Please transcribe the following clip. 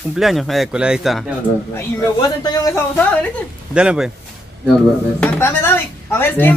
Cumpleaños, école, ahí está. Ahí me voy a sentar yo en esa osada, venite. Dale pues. Sentame, David. A ver quién.